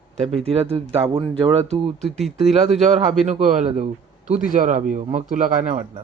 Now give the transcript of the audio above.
त्या भीतीला तू दाबून जेवढं तू तू तिला तुझ्यावर हाबी नको व्हायला देऊ, तू तिच्यावर हाबी हो, मग तुला काय नाही वाटणार.